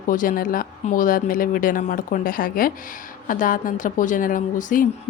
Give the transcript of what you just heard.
ಪೂಜೆನೆಲ್ಲ ಮುಗಿದಾದ್ಮೇಲೆ ವಿಡಿಯೋನ ಮಾಡಿಕೊಂಡೆ. ಹಾಗೆ ಅದಾದ ನಂತರ ಪೂಜೆನೆಲ್ಲ ಮುಗಿಸಿ.